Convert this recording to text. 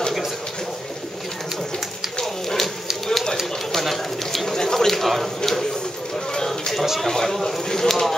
これ新しい山が。